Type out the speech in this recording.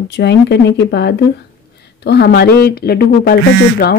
Join करने के बाद तो हमारे लड्डू गोपाल का जो राउंड।